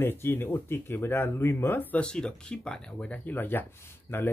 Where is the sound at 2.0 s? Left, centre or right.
Centre.